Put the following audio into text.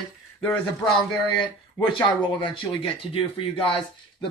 There is a brown variant, which I will eventually get to do for you guys.